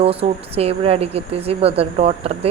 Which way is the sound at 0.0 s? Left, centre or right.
Right.